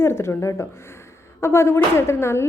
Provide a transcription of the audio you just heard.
ചേർത്തിട്ടുണ്ട് കേട്ടോ. അപ്പോൾ അതും കൂടി ചേർത്തിട്ട് നല്ല